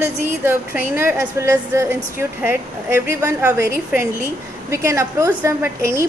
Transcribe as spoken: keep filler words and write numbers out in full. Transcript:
The trainer as well as the institute head, everyone are very friendly. We can approach them at any